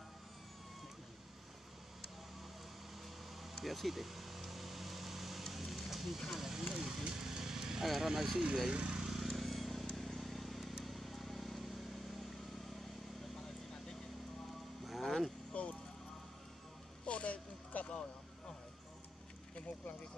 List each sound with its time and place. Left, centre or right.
3.5 s vehicle: centre
7.8 s speech: centre
8.6 s speech: right
9.0 s vehicle: centre
14.9 s vehicle: centre
15.5 s music: left
17.0 s a sound: left
17.7 s vehicle: left